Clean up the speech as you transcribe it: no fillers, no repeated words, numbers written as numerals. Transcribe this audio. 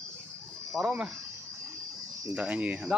Paro meh. Daꞈ nyi.